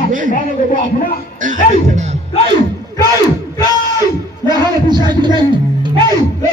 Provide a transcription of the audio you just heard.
Ba gaba a kuma. Kai, kai, kai, kai! La hawla fi sha'ati. Kai!